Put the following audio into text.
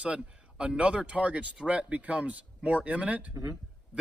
Sudden another target's threat becomes more imminent,